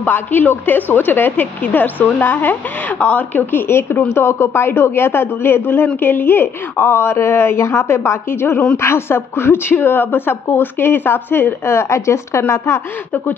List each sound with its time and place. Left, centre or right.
0.0 s a woman's voice: left